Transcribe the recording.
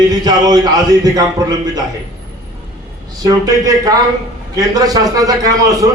निधीच्या अभावी आजही ते काम प्रलंबित आहे. शेवटी ते काम केंद्र शासनाचं काम असून.